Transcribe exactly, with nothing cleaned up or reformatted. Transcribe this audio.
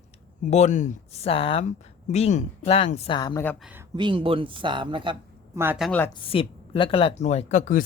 บน สาม วิ่งล่าง สาม นะครับ วิ่งบน สาม นะครับ มาทั้งหลัก สิบ และก็หลักหน่วยก็คือ